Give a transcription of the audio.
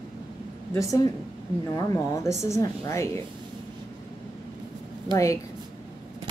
This ain't normal. This isn't right. Like,